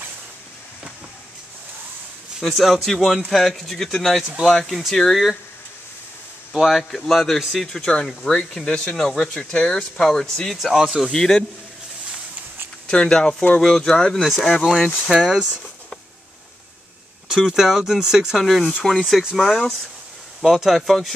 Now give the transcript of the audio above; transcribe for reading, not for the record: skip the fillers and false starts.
This LT1 package, you get the nice black interior, black leather seats, which are in great condition, no rips or tears, powered seats, also heated. Turned out four-wheel drive, and this Avalanche has 2,626 miles. Multifunction.